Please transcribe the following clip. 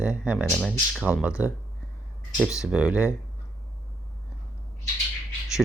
Hemen hemen hiç kalmadı. Hepsi böyle.